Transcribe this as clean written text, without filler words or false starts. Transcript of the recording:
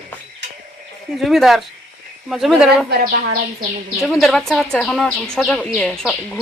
কি জমিদার, তোমার জমিদার, জমিদার বাচ্চা কাচ্চা এখনো সজাগ ইয়ে।